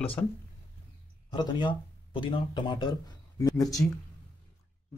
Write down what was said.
लहसुन, हरा धनिया, पुदीना, टमाटर, मिर्ची।